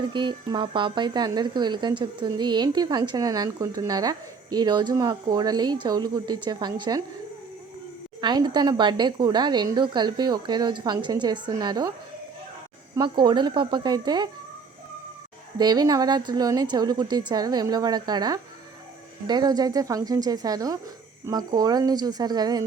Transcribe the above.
మా పాప అయితే అందరికీ welcome చెప్తుంది. ఏంటి ఫంక్షన్ అని అనుకుంటున్నారా? ఈరోజు మా కోడలి చెవులు కుట్టించే ఫంక్షన్ అండ్ తన బర్త్డే కూడా రెండు కలిపి ఒకే రోజు ఫంక్షన్ చేస్తున్నారు. మా కోడలి పాపకైతే దేవి నవరాత్రిలోనే చెవులు కుట్టించారు వేములవాడ కాడ. బర్త్డే రోజు అయితే ఫంక్షన్ చేశారు. మా కోడల్ని చూసారు కదా.